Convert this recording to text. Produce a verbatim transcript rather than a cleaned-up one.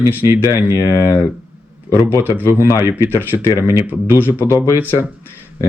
Сьогоднішній день е, робота двигуна Юпітер чотири мені дуже подобається.